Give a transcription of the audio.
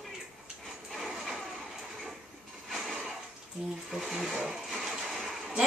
Yeah, good for you, bro.